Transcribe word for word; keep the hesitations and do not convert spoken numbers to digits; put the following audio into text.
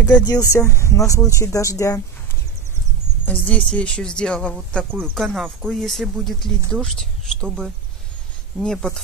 Пригодился на случай дождя. Здесь я еще сделала вот такую канавку, если будет лить дождь, чтобы не под.